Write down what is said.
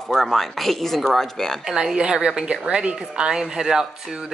Where am I? I hate using GarageBand. And I need to hurry up and get ready because I am headed out to the